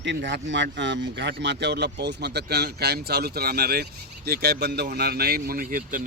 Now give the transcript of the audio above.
घाटमाथ्यावरला पाऊस मात्र कायम चालूच राहणार आहे, ते काय बंद होणार नाही. म्हणून हे तर.